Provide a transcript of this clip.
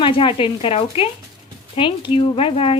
माझ्या अटेंड करा. Okay, thank you, bye bye.